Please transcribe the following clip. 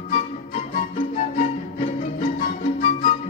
(no speech)